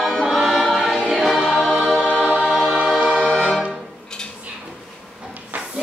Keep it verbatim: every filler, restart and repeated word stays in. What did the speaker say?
Моя.